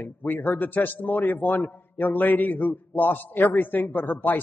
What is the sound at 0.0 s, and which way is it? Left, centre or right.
A man's voice, left.